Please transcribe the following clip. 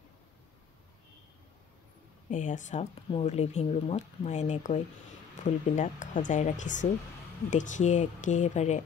এয়া চাওক, মোৰ লিভিং ৰুমত মই এনেকৈ ফুলবিলাক সজাই ৰাখিছোঁ। দেখিয়ে একেবাৰে।